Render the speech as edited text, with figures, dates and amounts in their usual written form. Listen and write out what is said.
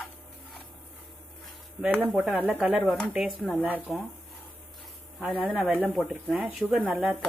வெல்லம் போட்டால் நல்லா கலர் வரும், டேஸ்ட் நல்லாயிருக்கும். அதனால நான் வெல்லம் போட்டிருக்கேன். சுகர் நல்லா.